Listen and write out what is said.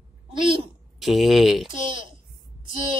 Green. K. K. J.